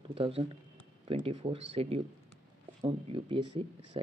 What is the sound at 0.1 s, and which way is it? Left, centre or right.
Speech, centre.